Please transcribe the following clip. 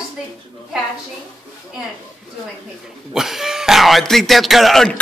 Actually patching and doing things. Wow, I think that's kind of.